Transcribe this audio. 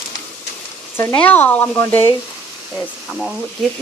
So now all I'm going to do is I'm going to get